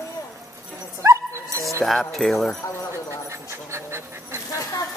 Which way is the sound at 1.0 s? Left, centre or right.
Right.